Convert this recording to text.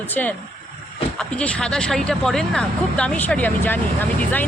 বলছেন? আপনি যে সাদা শাড়িটা পরেন না, খুব দামি শাড়ি, আমি জানি, আমি ডিজাইন।